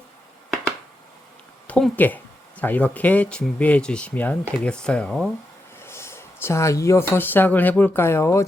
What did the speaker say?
통깨. 자, 이렇게 준비해 주시면 되겠어요. 자, 이어서 시작을 해볼까요?